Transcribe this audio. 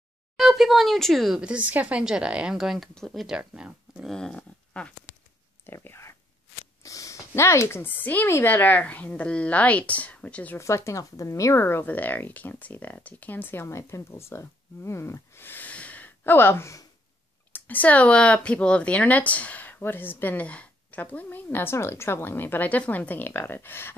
Hello, people on YouTube. This is Caffeine Jedi. I'm going completely dark now. There we are. Now you can see me better in the light, which is reflecting off of the mirror over there. You can't see that. You can see all my pimples, though. Oh, well. So, people of the internet, what has been troubling me? No, it's not really troubling me, but I definitely am thinking about it.